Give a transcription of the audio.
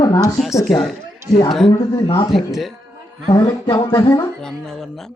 না শিখতে চায়, সেই আগ্রহটা যদি না থাকে তাহলে কেমন দেখায় না? রান্না বান্না।